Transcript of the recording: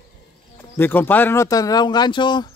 Mi compadre no tendrá un gancho.